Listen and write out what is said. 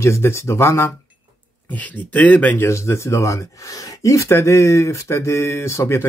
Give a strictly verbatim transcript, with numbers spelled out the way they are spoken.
Zdecydowana, jeśli ty będziesz zdecydowany. I wtedy, wtedy sobie ten